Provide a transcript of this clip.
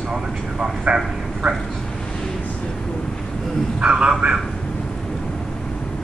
Knowledge about family and friends. Hello, Bill.